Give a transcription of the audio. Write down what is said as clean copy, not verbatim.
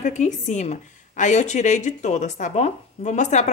Aqui em cima. Aí eu tirei de todas, tá bom? Vou mostrar pra